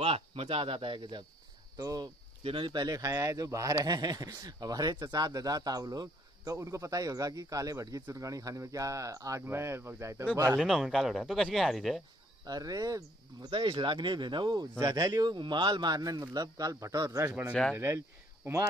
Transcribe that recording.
वाह, मजा आ जाता है कि जब तो जिन्होंने पहले खाया है, जो बाहर हैं हमारे चचा दादा ताऊ लोग, तो उनको पता ही होगा कि काले भटकी चुनकानी खाने में क्या आग में पक जाए। तो भल्ले ना कालो भट्ट तो कसी खा रही थे? अरे मतलब इस लाग्ने भएन वो जधाली उमाल मार्न, मतलब काल भटो रस बनाउने जधाली उमाल।